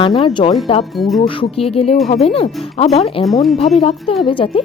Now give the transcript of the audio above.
ছানার জলটা পুরো শুকিয়ে গেলেও হবে না, আবার এমনভাবে রাখতে হবে যাতে